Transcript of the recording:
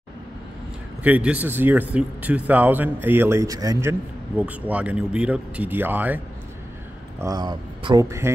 Okay, this is the year 2000 ALH engine, Volkswagen New Beetle TDI, propane.